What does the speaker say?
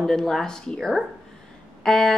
London last year. And